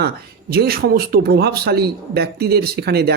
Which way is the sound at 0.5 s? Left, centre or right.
Right.